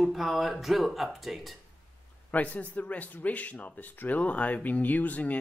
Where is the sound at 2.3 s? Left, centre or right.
Left.